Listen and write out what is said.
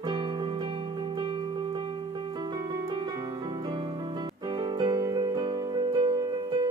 (no speech)